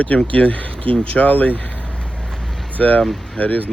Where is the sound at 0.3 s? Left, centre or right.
Left.